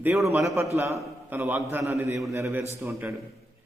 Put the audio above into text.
దేవుడు మన పట్ల తన వాగ్దానాన్ని దేవుడు నెరవేరుస్తూ ఉంటాడు.